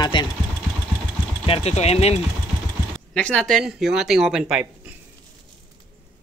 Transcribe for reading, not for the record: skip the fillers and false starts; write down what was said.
Natin. 32 mm. Next natin, yung ating open pipe.